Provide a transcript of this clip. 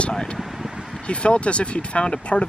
He felt as if he'd found a part of